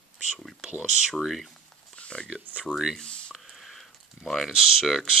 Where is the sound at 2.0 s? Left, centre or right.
Left.